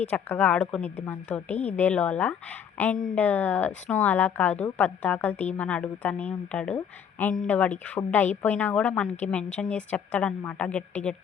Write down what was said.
చక్కగా ఆడుకునిద్ది మనతోటి. ఇదే లోలా. అండ్ స్నో అలా కాదు, పద్దాకలు తీయమని అడుగుతూనే ఉంటాడు. అండ్ వాడికి ఫుడ్ అయిపోయినా కూడా మనకి మెన్షన్ చేసి చెప్తాడనమాట గట్టి గట్టి.